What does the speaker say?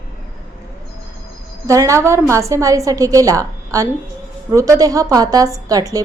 धरणावर मासेमारीसाठी गेला अन मृतदेह पाहताच गाठले.